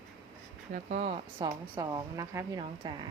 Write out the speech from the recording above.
แล้วก็22นะคะพี่น้องจ๋า